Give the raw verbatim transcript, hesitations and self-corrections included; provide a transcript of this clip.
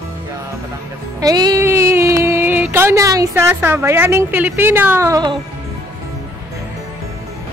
Taga Batangas po. Hey! Ikaw na ang isa sa Bayaning Pilipino!